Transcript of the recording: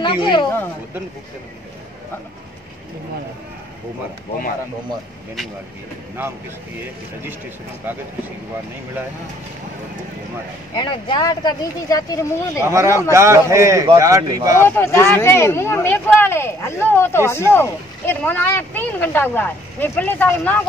नाम किसकी है? रजिस्ट्रेशन कागज किसी के पास नहीं मिला है और बुक हमारा जाट का बीजी जाति रे मुंह दे। हमारा जाट है, जाट वो तो जाट है, मुंह मेघवाल है। हल्लो हो तो हल्लो। ये मन आया 3 घंटा हुआ है। मैं पुलिस वाले मां।